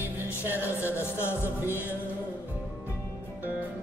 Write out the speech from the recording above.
Evening shadows and the stars appear.